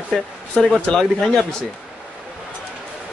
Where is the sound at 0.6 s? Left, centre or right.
Centre.